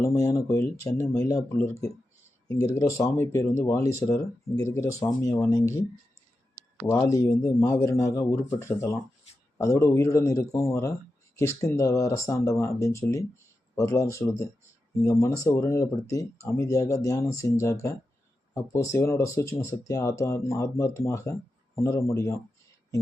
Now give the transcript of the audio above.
பழமையான கோயில் சென்னை மயிலாப்பூரில் இருக்குது. இங்கே இருக்கிற சுவாமி பேர் வந்து வாலீஸ்வரர். இங்கே இருக்கிற சுவாமியை வணங்கி வாலி வந்து மாவீரனாக உருப்பெற்றதெல்லாம். அதோடு உயிருடன் இருக்கும் வர கிஷ்கிந்தா அரசாண்டவன் அப்படின்னு சொல்லி வரலாறு சொல்லுது. இங்கே மனசை ஒருநிலைப்படுத்தி அமைதியாக தியானம் செஞ்சாக்க அப்போது சிவனோட சூட்சும சக்தியை ஆத்மார்த்தமாக உணர முடியும்.